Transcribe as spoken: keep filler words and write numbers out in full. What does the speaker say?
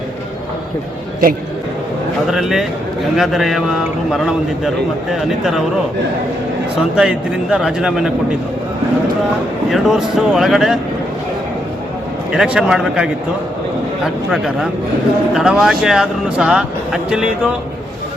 Thank you. ಅದರಲ್ಲಿ ಗಂಗಾಧರಯ್ಯ ಅವರು ಮರಣ ಹೊಂದಿದ್ದರು ಮತ್ತು ಅನಿತರವರು ಸ್ವಂತ ಇದರಿಂದ ರಾಜೀನಾಮೆಯನ್ನು ಕೊಟ್ಟಿದ್ದರು. ಅದರ ಎರಡು ವರ್ಷ ಒಳಗಡೆ ಎಲೆಕ್ಷನ್ ಮಾಡಬೇಕಾಗಿತ್ತು ಆಕ್ಟ್ ಪ್ರಕಾರ. ತಡವಾಗಿ ಆದ್ರೂ ಸಹ ಆ್ಯಕ್ಚುಲಿ ಇದು.